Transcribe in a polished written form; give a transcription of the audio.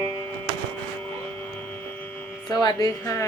สวัสดีค่ะ